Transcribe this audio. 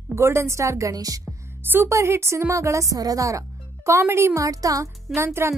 Golden star Ganesh super hit ಸಿನಿಮಾಗಳ ಸರದಾರ. Comedy ಮಾಡ್ತಾ ನಂತರ.